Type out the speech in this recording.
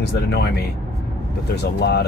That annoy me, but there's a lot